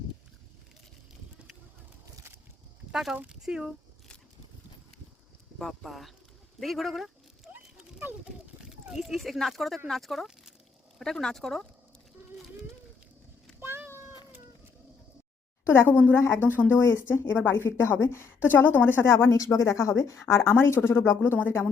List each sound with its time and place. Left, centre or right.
2.9 s speech: centre
5.5 s speech: centre
6.6 s dog: centre
8.6 s speech: centre
13.6 s a sound: right
15.6 s speech: left
16.1 s a woman's voice: left